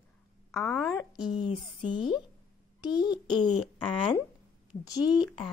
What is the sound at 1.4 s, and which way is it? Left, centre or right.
A child's voice, left.